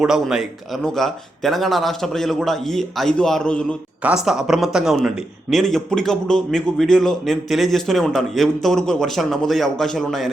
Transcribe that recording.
కూడా ఉన్నాయి. కనుక తెలంగాణ రాష్ట్ర ప్రజలు కూడా ఈ 5-6 రోజులు కాస్త అప్రమత్తంగా ఉండండి. నేను ఎప్పటికప్పుడు మీకు వీడియోలో నేను తెలియజేస్తూనే ఉంటాను ఎంతవరకు వర్షాలు నమోదయ్యే అవకాశాలు ఉన్నాయని.